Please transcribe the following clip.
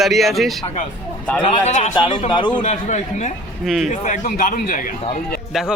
দাঁড়িয়ে আছিস? দারুণ লাগছে, দারুণ দারুণ। আসবে এখানে, ঠিক আছে, একদম দারুণ জায়গা। দেখো।